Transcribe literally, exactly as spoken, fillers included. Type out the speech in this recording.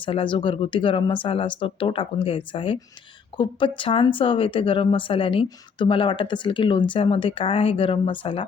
मसाला जो घरगुती गरम मसाला असतो तो टाकून घ्यायचा आहे. खूपच छान चव येते गरम मसाल्याने. तुम्हाला वाटत असेल की लोणच्यामध्ये काय आहे गरम मसाला.